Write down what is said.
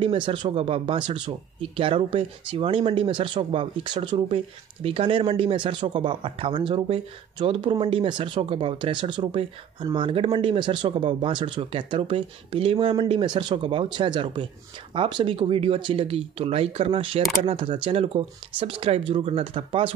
में सरसों का भाव 6211 रुपये, सिवानी मंडी में सरसों का भाव 6100 रुपये, बीकानेर मंडी में सरसों का भाव 5800 रुपये, जोधपुर मंडी में सरसों का भाव 6300 रुपये, हनुमानगढ़ मंडी में सरसों का भाव 6271 रुपये, पीलीबंगा मंडी में सरसों का भाव 6000 रुपये। आप सभी को वीडियो अच्छी लगी तो लाइक करना, शेयर करना तथा चैनल को सब्सक्राइब जरूर करना तथा पास।